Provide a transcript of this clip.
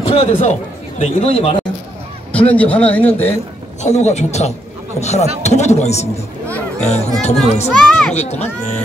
풀어야 돼서 네, 인원이 많아요. 플랜집 하나 했는데 환호가 좋다. 그럼 하나 더 보도록 하겠습니다. 네, 하나 더 보도록 하겠습니다. 더 보겠구만. 네.